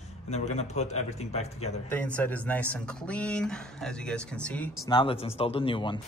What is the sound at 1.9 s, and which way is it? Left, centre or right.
Speech, centre.